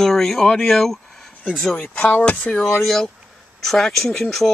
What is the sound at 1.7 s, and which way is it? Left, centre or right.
Speech, left.